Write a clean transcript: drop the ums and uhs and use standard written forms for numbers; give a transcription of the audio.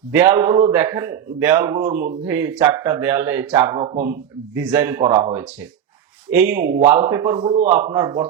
দেয়ালগুলো দেখেন, দেয়ালগুলোর মধ্যে চারটা দেয়ালে চার রকম ডিজাইন করা হয়েছে। এই ওয়ালপেপার গুলো আপনার।